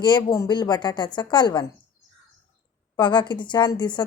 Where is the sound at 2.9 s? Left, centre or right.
Centre.